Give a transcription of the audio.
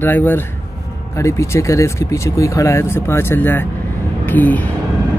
Driver गाड़ी पीछे करे, उसके पीछे कोई खड़ा है तो उसे पता चल जाए कि।